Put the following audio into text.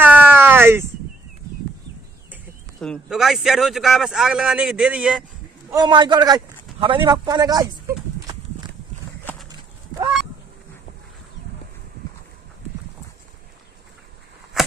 Guys. तो guys set हो चुका है, बस आग लगाने की देरी है। ओ my God guys, हमें नहीं भाग पाना गाइस।